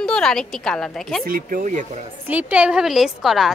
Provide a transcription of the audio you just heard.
সুন্দর আরেকটি কালার দেখেন, স্লিপটাও ইয়ে করা আছে, স্লিপটা এভাবে লেস করা।